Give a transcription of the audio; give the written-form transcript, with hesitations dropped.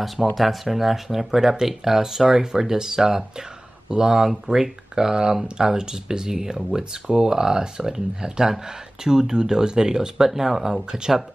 Small Towns International Airport update. Sorry for this long break. I was just busy with school, so I didn't have time to do those videos. But now I'll catch up.